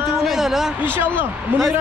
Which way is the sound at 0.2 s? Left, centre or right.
Centre.